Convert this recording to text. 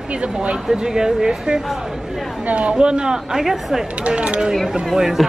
He's a boy. Did you get his ears pierced? No. Well, no, I guess they're not really with the boys.